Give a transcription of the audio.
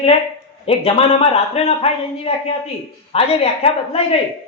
એટલે એક જમાનામાં રાત્રે ન ખાય જૈનની વ્યાખ્યા હતી, આજે વ્યાખ્યા બદલાઈ ગઈ.